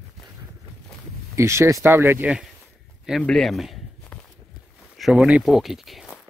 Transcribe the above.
І ще ставлять емблеми, що вони покидьки.